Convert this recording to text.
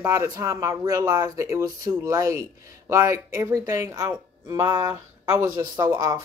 By the time I realized that it was too late, like everything, I was just so off.